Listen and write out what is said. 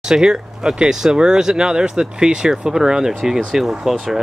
So here, okay, so where is it now? There's the piece here. Flip it around there so you can see a little closer.